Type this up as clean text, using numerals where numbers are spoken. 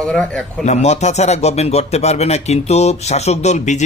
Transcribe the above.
Bubagra ekhon না, মথা ছাড়া government গড়তে পারবে না, কিন্তু শাসক দল বিজেপি।